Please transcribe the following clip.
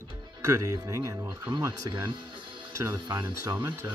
Good evening and welcome once again to another fine installment